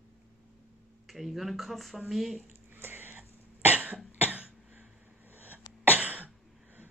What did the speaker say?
Okay, you're gonna cough for me.